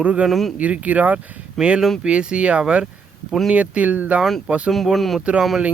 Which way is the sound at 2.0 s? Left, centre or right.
Right.